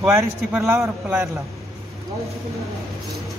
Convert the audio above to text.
Wire stripper लाओ और plier लाओ।